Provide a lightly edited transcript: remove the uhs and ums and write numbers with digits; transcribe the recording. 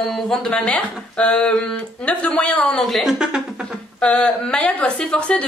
Mon ventre de ma mère. 9 de moyenne en anglais. Maya doit s'efforcer de